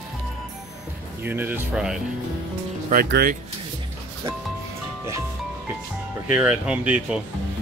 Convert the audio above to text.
Unit is fried. Right, Greg? We're here at Home Depot.